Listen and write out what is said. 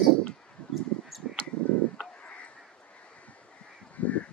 (no speech)